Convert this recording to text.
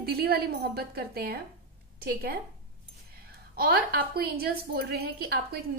दिली वाली मोहब्बत करते हैं, ठीक है। और आपको एंजल्स बोल रहे हैं कि आपको एक